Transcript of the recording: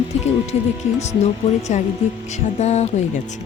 থেকে উঠে দেখি স্নো পড়ে চারিদিক সাদা হয়ে গেছে।